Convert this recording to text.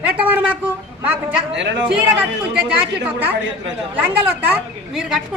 పెట్టమను మాకు. చీర కట్టుకుంటే జాకెట్ వద్దా, లంగలు వద్దా? మీరు కట్టుకుంటే.